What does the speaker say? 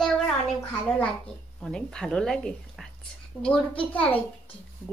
আমার অনেক ভালো লাগে। অনেক ভালো লাগে। আচ্ছা, গুড় পিঠা আর এই পিঠে।